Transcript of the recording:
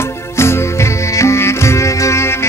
(no speech)